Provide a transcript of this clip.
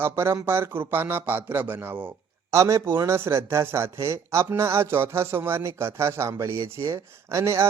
અપરંપાર કૃપાના પાત્ર બનાવો. અમે પૂર્ણ શ્રદ્ધા સાથે આપના આ ચોથા સોમવારની કથા સાંભળીએ છીએ અને આ